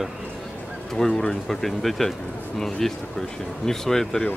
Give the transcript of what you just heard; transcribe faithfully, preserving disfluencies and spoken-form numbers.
Твой уровень пока не дотягивает. Но есть такое ощущение. Не в своей тарелке.